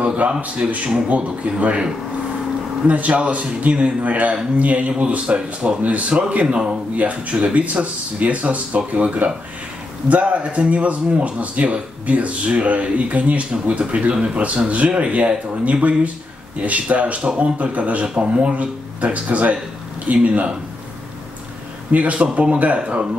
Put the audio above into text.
Килограмм к следующему году, к январю. Начало, середина января, я не буду ставить условные сроки, но я хочу добиться веса 100 килограмм. Да, это невозможно сделать без жира, и, конечно, будет определенный процент жира, я этого не боюсь. Я считаю, что он только даже поможет, так сказать, именно... Мне кажется, он помогает.